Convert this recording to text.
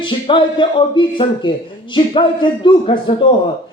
Чекайте обіцянки, чекайте Духа Святого.